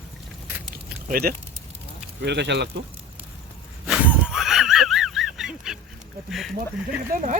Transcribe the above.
होय ते वेळ कशाला लागतो? तुम्हाला तुमच्या घेतलं ना.